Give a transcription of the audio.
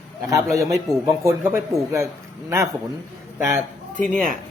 นะครับ เรายังไม่ปลูกบางคนเขาไปปลูกหน้าฝน แต่ที่เนี่ย